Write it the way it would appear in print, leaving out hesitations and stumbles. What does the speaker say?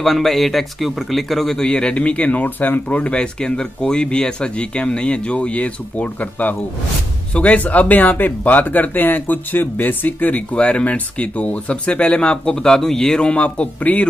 1/8x के ऊपर click करोगे तो ये Redmi के Note 7 Pro device के अंदर कोई भी ऐसा Gcam नहीं है जो ये सपोर्ट करता हो। सो गाइस अब यहाँ पे बात करते हैं कुछ बेसिक रिक्वायरमेंट्स की। तो सबसे पहले मैं आपको बता दूं, ये रोम आपको प्री